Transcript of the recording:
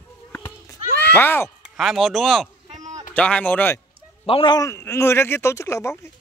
Vào, 2-1 đúng không? 2-1. Cho 2-1 rồi. Bóng đâu, người ra kia tổ chức là bóng đi.